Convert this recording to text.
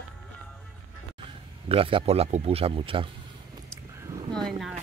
Gracias por las pupusas, muchas. No de nada.